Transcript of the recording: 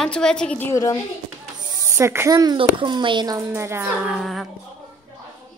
Ben tuvalete gidiyorum. Sakın dokunmayın onlara.